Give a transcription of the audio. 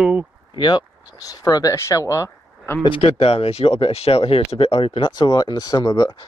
Yep, for a bit of shelter. It's good down there. You got a bit of shelter here. It's a bit open. That's all right in the summer, but